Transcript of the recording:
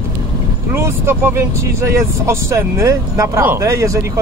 Plus to powiem Ci, że jest oszczędny, naprawdę, jeżeli chodzi.